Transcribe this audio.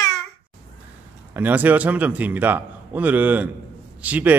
안녕하세요, 철물점T입니다. 오늘은 집에